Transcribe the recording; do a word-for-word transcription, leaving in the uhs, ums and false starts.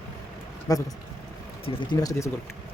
বাস বাস, ঠিক আছে, তিনটে পাঁচটা দিয়ে শুরু করো।